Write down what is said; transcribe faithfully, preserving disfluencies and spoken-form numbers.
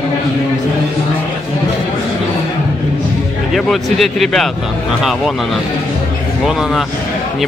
Где будут сидеть ребята? Ага, вон она. Вон она.